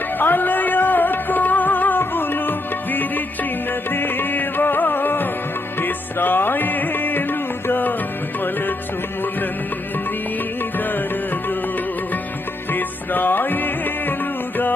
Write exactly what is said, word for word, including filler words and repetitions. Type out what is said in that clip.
అలయాకోబును విరిచిన దేవా, ఇశ్రాయేలుగా మలచుము నన్నీ ధరలో, ఇశ్రాయేలుగా.